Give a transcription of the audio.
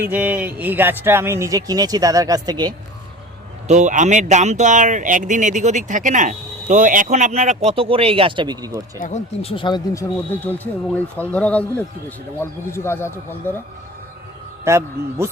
যে এই গাছটা আমি নিজে কিনেছি দাদার কাছ থেকে। তো আমের দাম তো আর একদিন এদিক ওদিক থাকে না, তো এখন আপনারা কত করে এই গাছটা বিক্রি করছেন? এখন 300 350-র মধ্যেই চলছে এবং এই ফল ধরা গাছগুলো একটু বেশি দাম, অল্প কিছু গাছ আছে ফল ধরা। তা।